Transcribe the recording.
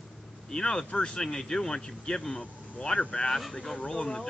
You know, the first thing they do once you give them a water bath, they go roll in the